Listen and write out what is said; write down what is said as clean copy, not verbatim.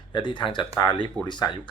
yadidaṃ cattāri purisayugāni